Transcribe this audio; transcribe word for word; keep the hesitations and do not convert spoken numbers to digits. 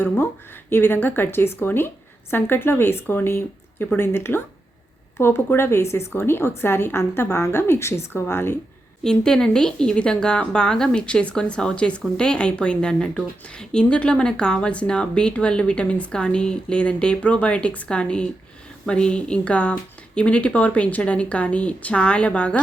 తురుము ఈ విధంగా కట్ చేసుకొని సంకట్లో వేసుకొని ఇప్పుడు ఇందులో పోపు కూడా వేసేసుకొని ఒకసారి అంతా బాగా మిక్స్ చేసుకోవాలి. ఇంతేనండి, ఈ విధంగా బాగా మిక్స్ చేసుకొని సర్వ్ చేసుకుంటే అయిపోయింది అన్నట్టు. ఇందులో మనకు కావాల్సిన B twelve vitamins కానీ, లేదంటే ప్రోబయోటిక్స్ కానీ, మరి ఇంకా ఇమ్యూనిటీ పవర్ పెంచడానికి కానీ చాలా బాగా.